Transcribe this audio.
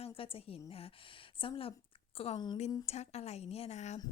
ก็จะเห็นนะคะสำหรับกล่องลิ้นชักอะไรเนี่ยนะ